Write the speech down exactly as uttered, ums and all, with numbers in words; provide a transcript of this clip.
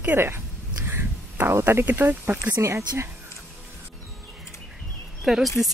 Parkir ya? Tahu tadi kita parkir sini aja. Terus di